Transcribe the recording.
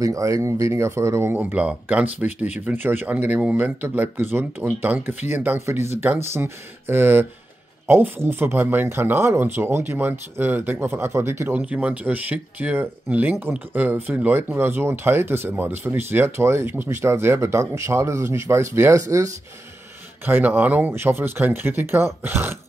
Wegen Algen, weniger Förderung und bla. Ganz wichtig. Ich wünsche euch angenehme Momente, bleibt gesund und danke, vielen Dank für diese ganzen Aufrufe bei meinem Kanal und so. Irgendjemand, denkt mal von Aquaddicted, irgendjemand schickt dir einen Link und für den Leuten oder so und teilt es immer. Das finde ich sehr toll. Ich muss mich da sehr bedanken. Schade, dass ich nicht weiß, wer es ist. Keine Ahnung. Ich hoffe, es ist kein Kritiker.